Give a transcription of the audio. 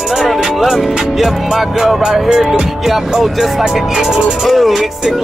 None of them love me. Yeah, but my girl right here do. Yeah, I'm cold just like an igloo. Yeah, nigga sick.